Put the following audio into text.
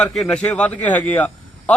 کر کے نشے ودھ گئے ہیگے آ۔